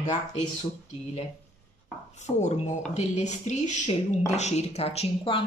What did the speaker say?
E sottile. Formo delle strisce lunghe circa 50.